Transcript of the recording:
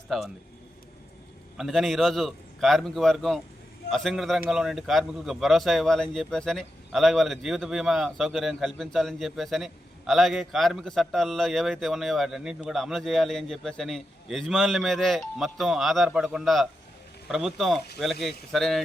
ఉంది. అందుకని ఈరోజు కార్మిక వర్గం అసంఘటిత రంగంలో నుండి కార్మికులకు భరోసా ఇవ్వాలని చెప్పేసి అని, అలాగే వాళ్ళకి జీవిత బీమా సౌకర్యం కల్పించాలని చెప్పేసి అని, అలాగే కార్మిక చట్టాల్లో ఏవైతే ఉన్నాయో వాటన్నింటిని కూడా అమలు చేయాలి అని చెప్పేసి అని యజమానుల మీదే మొత్తం ఆధారపడకుండా ప్రభుత్వం వీళ్ళకి సరైన.